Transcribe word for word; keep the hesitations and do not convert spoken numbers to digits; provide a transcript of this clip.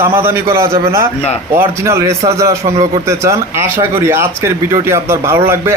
দামাদামি করা যাবে না। না। অরিজিনাল রেসার যারা সংগ্রহ করতে চান, আশা করি আজকের ভিডিওটি আপনার ভালো লাগবে।